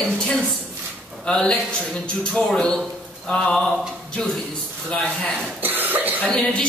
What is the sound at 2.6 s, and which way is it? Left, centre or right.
A man's voice, centre.